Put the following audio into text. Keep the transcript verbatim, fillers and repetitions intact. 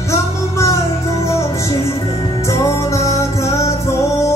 아무 말도 없이 떠나가도.